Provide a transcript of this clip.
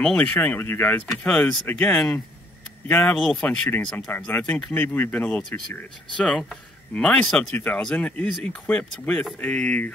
I'm only sharing it with you guys because, again, you gotta have a little fun shooting sometimes, and I think maybe we've been a little too serious. So my Sub 2000 is equipped with a